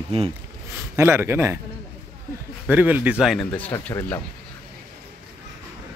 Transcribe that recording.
நல்லா இருக்கு என்ன? Very well design இந்த ஸ்ட்ரக்சர் எல்லாம்.